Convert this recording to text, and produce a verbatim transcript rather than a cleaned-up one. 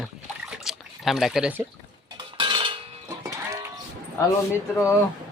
ઠામડા કરે છે. હાલો મિત્રો.